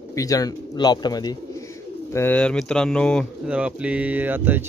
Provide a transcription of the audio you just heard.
Pigeon लॉफ्टमध्ये. तर मित्रांनो, आपली आता.